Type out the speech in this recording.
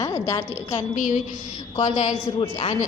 That can be called as roots. And